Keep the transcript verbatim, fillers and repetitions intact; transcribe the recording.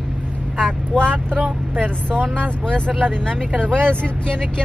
A cuatro personas. Voy a hacer la dinámica. Les voy a decir quién y quién.